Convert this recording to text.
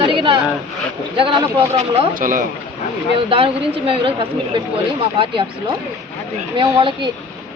జరిగిన జగనన్న ప్రోగ్రాంలో మేము దాని గురించి మేము ఈరోజు ప్రెస్ మీట్ పెట్టుకొని మా పార్టీ ఆఫీసులో మేము వాళ్ళకి.